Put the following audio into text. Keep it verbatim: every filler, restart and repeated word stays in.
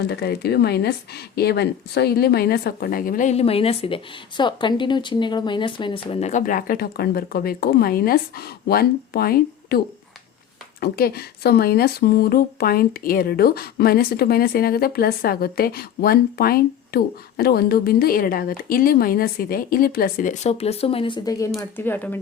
ಅಂತ ಕರಿತೀವಿ minus A one so ಇಲ್ಲಿ ಮೈನಸ್ ಹಾಕ್ಕೊಂಡಾಗಿಮೇಲೆ ಇಲ್ಲಿ ಮೈನಸ್ ಇದೆ ಸೊ ಕಂಟಿನ್ಯೂ ಚಿಹ್ನೆಗಳು ಮೈನಸ್ ಮೈನಸ್ ಬಂದಾಗ ಬ್ರ್ಯಾಕೆಟ್ ಹಾಕ್ಕೊಂಡು ಬರ್ಕೋಬೇಕು minus one point two okay so minus ಮೂರು ಪಾಯಿಂಟ್ ಎರಡು minus into minus ಏನಾಗುತ್ತೆ ಪ್ಲಸ್ ಆಗುತ್ತೆ one point to ಅಂದರೆ ಒಂದು ಬಿಂದು ಎರಡು ಆಗುತ್ತೆ ಇಲ್ಲಿ ಮೈನಸ್ ಇದೆ ಇಲ್ಲಿ ಪ್ಲಸ್ ಇದೆ so plus minus ಇದ್ದಾಗ ಏನು ಮಾಡ್ತೀವಿ ಆಟೋಮೆಟಿಕ್.